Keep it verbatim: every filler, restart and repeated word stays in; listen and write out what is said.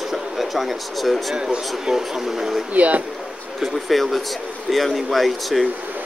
Uh, try and get some support, support from them really. Yeah. Because we feel that the only way to